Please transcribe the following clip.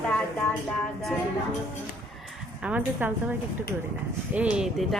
আমাদের চালতো ভাইকে একটু করি না। এই এটা।